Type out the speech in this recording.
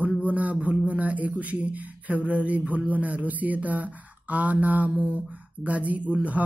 ভুলব না ভুলব না 21শে ফেব্রুয়ারি ভুলব না। রচয়িতা আ.না.ম. গাজীউল হক।